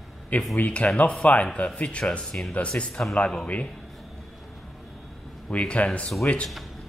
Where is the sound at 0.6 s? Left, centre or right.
Centre.